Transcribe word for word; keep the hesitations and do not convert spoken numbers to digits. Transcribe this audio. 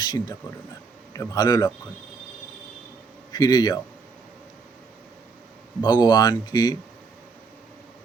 চিন্তা করো না, এটা ভালো লক্ষণ। ফিরে যাও ভগবানকে।